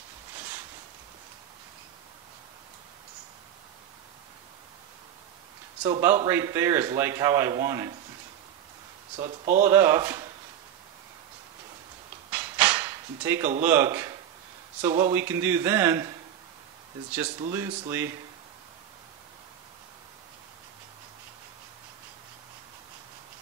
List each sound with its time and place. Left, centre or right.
5.8 s a man's voice: centre
9.2 s speech: right
9.7 s a man's voice: centre
12.3 s a sound: centre
13.6 s a man's voice: centre
17.1 s a man's voice: centre